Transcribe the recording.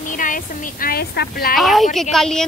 Venir a esta playa. Ay, qué caliente.